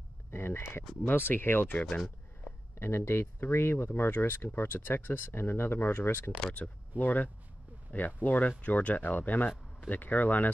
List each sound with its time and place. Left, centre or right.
0.3 s speech: left
1.0 s speech: left
1.9 s speech: centre
2.8 s speech: left
4.6 s speech: left
7.0 s speech: left